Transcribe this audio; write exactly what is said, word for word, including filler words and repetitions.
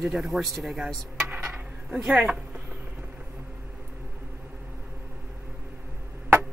A dead horse today, guys. Okay.